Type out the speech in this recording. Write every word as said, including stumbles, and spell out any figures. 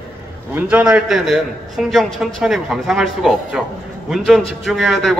운전할 때는 풍경 천천히 감상할 수가 없죠. 운전 집중해야 되고.